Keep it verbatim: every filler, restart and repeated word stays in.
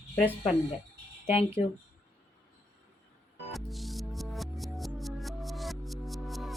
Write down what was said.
Press பண்ணுங்கள். Thank you.